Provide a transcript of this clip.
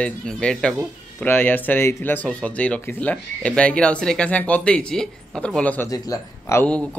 ବେଡ଼୍ଟାକୁ ପୁରା ଇଆଡ଼େ ସିଆଡ଼େ ହେଇଥିଲା, ସବୁ ସଜେଇ ରଖିଥିଲା। ଏବେ ଆଇକିରି ଆଉ ଏକା ସାଙ୍ଗେ କରିଦେଇଛି, ମାତ୍ର ଭଲ ସଜେଇଥିଲା। ଆଉ।